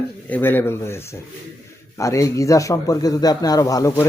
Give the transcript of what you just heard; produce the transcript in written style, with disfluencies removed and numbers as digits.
Available রয়েছে। আর এই geyser সম্পর্কে যদি আপনি আরও ভালো করে